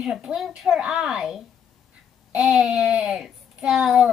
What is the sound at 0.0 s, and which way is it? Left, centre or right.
A child's voice, centre.